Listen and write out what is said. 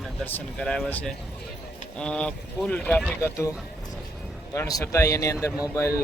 દર્શન કરાવ્યા છે. ફૂલ ટ્રાફિક હતું, પણ છતાંય એની અંદર મોબાઈલ.